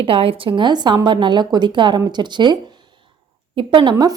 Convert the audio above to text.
ஆயிடுச்சுங்க. சாம்பார் நல்லா கொதிக்க ஆரம்பிச்சிருச்சு. இப்போ நம்ம